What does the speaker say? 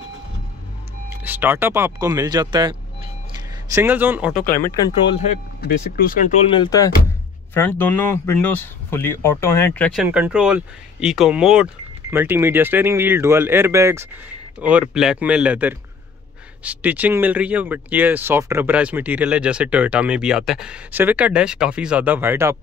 Startup आपको मिल जाता है। Single zone auto climate control है, basic cruise control मिलता है। फ्रंट दोनों Windows fully auto हैं, traction control, eco mode, multimedia steering wheel, dual airbags और ब्लैक में लेदर स्टिचिंग मिल रही है, बट ये soft rubberise material है जैसे टोयोटा में भी आता है। सिविक का डैश काफ़ी ज़्यादा वाइड।